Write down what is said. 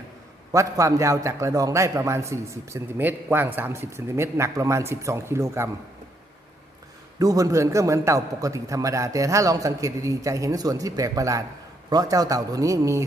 วัดความยาวจากกระดองได้ประมาณ 40 เซนติเมตร กว้าง 30 เซนติเมตร หนักประมาณ 12 กิโลกรัม ดูเผินๆก็เหมือนเต่าปกติธรรมดา แต่ถ้าลองสังเกตดีๆ จะเห็นส่วนที่แปลกประหลาด เพราะเจ้าเต่าตัวนี้มี